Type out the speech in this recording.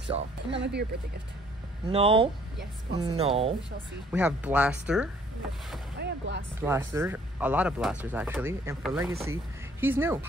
So that might be your birthday gift. No. Yes, possibly. No. We shall see. We have Blaster. Oh yeah, Blaster. Blaster. A lot of Blasters actually. And for Legacy, he's new.